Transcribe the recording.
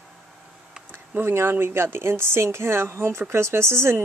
Moving on, we've got the NSYNC Home for Christmas. This is a